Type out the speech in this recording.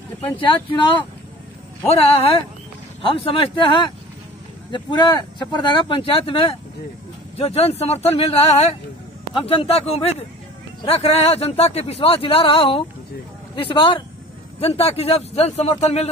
पंचायत चुनाव हो रहा है, हम समझते हैं कि पूरे छपरदागा पंचायत में जो जन समर्थन मिल रहा है, हम जनता की उम्मीद रख रहे हैं, जनता के विश्वास दिला रहा हूँ। इस बार जनता की जब जन समर्थन मिल।